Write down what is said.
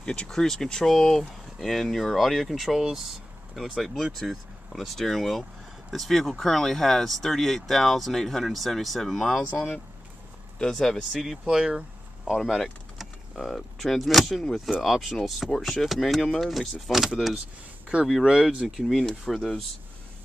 Get your cruise control and your audio controls. It looks like Bluetooth on the steering wheel. This vehicle currently has 38,877 miles on it. Does have a CD player, automatic transmission with the optional sport shift manual mode. Makes it fun for those curvy roads and convenient for those